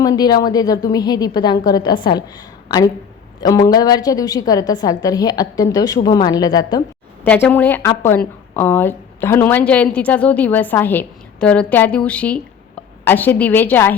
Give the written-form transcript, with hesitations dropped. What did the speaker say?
मंदिरामध्ये जर तुम्ही हे दीपदान करत असाल आणि मंगळवारच्या दिवशी करत असाल तर हे अत्यंत शुभ मानलं जातं. त्याच्यामुळे आपण हनुमान जयंतीचा जो दिवस आहे तर त्या दिवशी असे दिवे जे आहेत.